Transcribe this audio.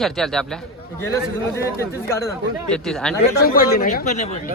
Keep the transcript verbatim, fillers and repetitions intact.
शर्ती आल्या आपल्या? गेल्या सीझन मध्ये तेहतीस गाड्या झाल्या. तेहतीस आणि.